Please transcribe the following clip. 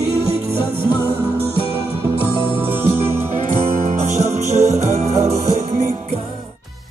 לי קצת זמן עכשיו כשאת הרחק מכאן.